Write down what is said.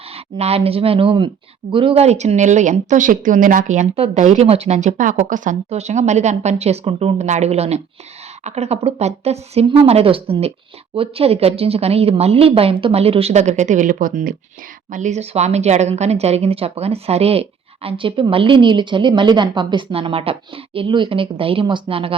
నా నిజమేను, గురువుగారు ఇచ్చిన నీళ్ళలో ఎంతో శక్తి ఉంది, నాకు ఎంతో ధైర్యం వచ్చిందని చెప్పి ఆ కుక్క సంతోషంగా మళ్ళీ దాని పని చేసుకుంటూ ఉంటుంది అడవిలోనే. అక్కడికప్పుడు పెద్ద సింహం అనేది వస్తుంది. వచ్చి అది గర్జించగానే ఇది మళ్ళీ భయంతో మళ్ళీ ఋషి దగ్గరికి అయితే వెళ్ళిపోతుంది. మళ్ళీ స్వామీజీ అడగంగానే జరిగింది చెప్పగానే సరే అని చెప్పి మళ్ళీ నీళ్ళు చల్లి మళ్ళీ దాన్ని పంపిస్తుంది అనమాట. ఎల్లు, ఇక నీకు ధైర్యం వస్తుంది అనగా.